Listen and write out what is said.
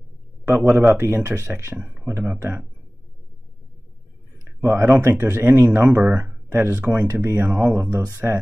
But what about the intersection? What about that? Well, I don't think there's any number that is going to be on all of those sets.